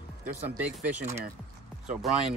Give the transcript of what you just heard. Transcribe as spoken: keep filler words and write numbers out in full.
There's some big fish in here. So Brian,